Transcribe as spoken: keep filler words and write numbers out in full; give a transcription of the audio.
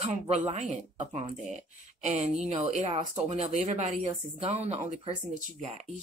reliant upon that. And, you know, it all starts whenever everybody else is gone, the only person that you got is